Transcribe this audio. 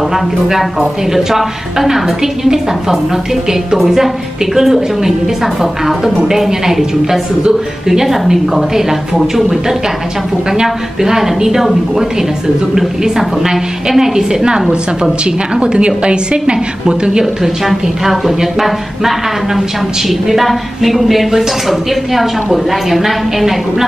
65 kg có thể lựa chọn. Bác nào mà thích những cái sản phẩm nó thiết kế tối giản thì cứ lựa cho mình những cái sản phẩm áo tông màu đen như này để chúng ta sử dụng. Thứ nhất là mình có thể là phối chung với tất cả các trang phục khác nhau. Thứ hai là đi đâu mình cũng có thể là sử dụng được những cái sản phẩm này. Em này thì sẽ là một sản phẩm chính hãng của thương hiệu ASICS này, một thương hiệu thời trang thể thao của Nhật Bản, mã A593. Mình cùng đến với sản phẩm tiếp theo trong buổi live ngày hôm nay. Em này cũng là